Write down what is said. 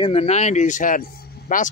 In the 90s had basketball.